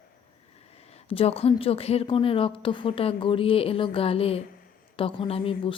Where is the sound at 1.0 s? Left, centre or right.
Left.